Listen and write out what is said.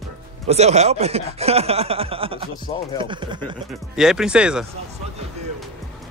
Você é o helper? Eu sou só o helper. E aí, princesa? Só de ver.